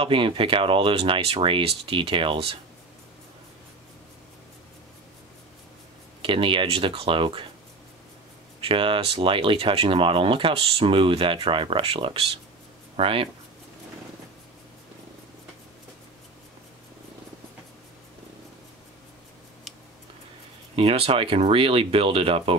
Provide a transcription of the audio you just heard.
Helping me pick out all those nice raised details. Getting the edge of the cloak. Just lightly touching the model. And look how smooth that dry brush looks, right? You notice how I can really build it up over